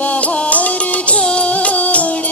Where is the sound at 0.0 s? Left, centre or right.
Left.